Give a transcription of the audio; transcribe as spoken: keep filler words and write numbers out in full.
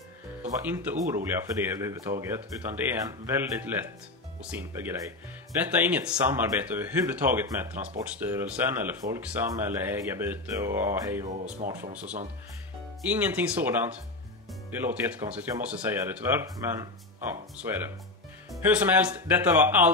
Så var inte oroliga för det överhuvudtaget, utan det är en väldigt lätt och simpel grej. Detta är inget samarbete överhuvudtaget med Transportstyrelsen eller Folksam eller ägarbyte och ja, hej och smartphones och sånt. Ingenting sådant. Det låter jättekonstigt, jag måste säga det tyvärr, men ja, så är det. Hur som helst, detta var allt.